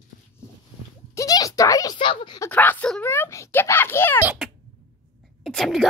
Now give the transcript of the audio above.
Did you just throw yourself across the room? Get back here! It's time to go.